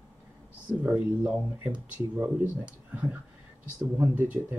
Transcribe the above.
This is a very long, empty road, isn't it? Just the one digit there.